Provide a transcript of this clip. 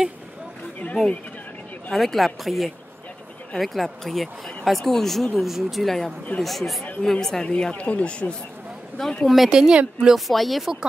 Bon, avec la prière. Avec la prière. Parce qu'au jour d'aujourd'hui, là, il y a beaucoup de choses. Vous-même, vous savez, il y a trop de choses. Donc, pour maintenir le foyer, il faut quand